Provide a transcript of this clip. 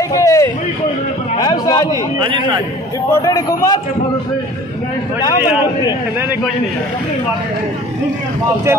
है उस्ताद जी? हाँ जी उस्ताद जी। इंपोर्टेड हुकूमत? नहीं, कुछ नहीं।